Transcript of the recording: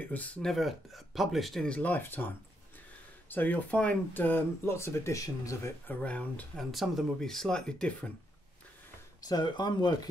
It was never published in his lifetime. So you'll find lots of editions of it around, and some of them will be slightly different. So I'm working